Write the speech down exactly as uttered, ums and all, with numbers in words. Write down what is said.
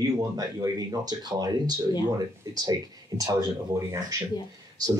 You want that U A V not to collide into it. Yeah. You want it to take intelligent avoiding action. Yeah. So.